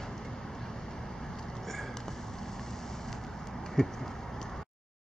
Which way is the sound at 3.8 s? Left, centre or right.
Centre.